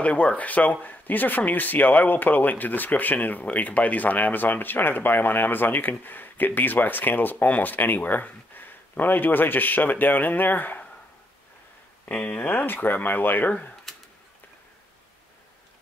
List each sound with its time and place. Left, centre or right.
0.0 s speech: left
12.1 s speech: left
13.9 s a sound: centre